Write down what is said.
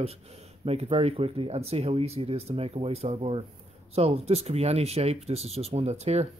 Make it very quickly and see how easy it is to make a waste oil burner. So this could be any shape. This is just one that's here.